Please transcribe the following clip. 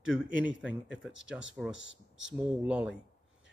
Do anything if it's just for a small lolly.